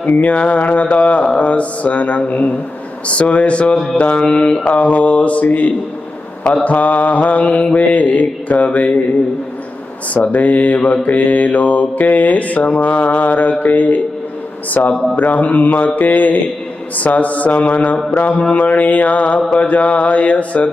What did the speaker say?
ñāṇadassanaṃ suvisuddhaṃ ahosi. Athāhaṃ bhikkhave sadevake loke samārake sabrahmake sassamaṇabrāhmaṇiyā pajāya